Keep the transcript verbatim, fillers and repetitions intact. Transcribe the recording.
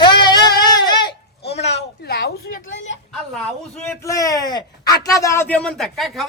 એ, એ, એ, એ, હમણાં આવો. લાવું છું એટલે લે. આ લાવું છું એટલે આટલા દાડાથી અમને ધક્કા.